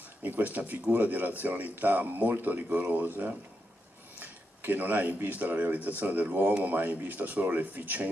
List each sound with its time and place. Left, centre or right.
0.2 s speech: right